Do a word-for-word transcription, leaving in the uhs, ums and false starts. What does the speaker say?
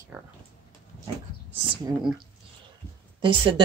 Here, like soon. They said that.